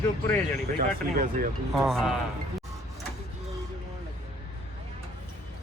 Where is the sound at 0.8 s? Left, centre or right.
Right.